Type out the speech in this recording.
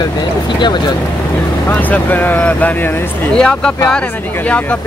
हैं, इसकी क्या वजह है? खान साहब लाने हैं ना इसलिए। ये आपका प्यार है ना जी, ये आपका।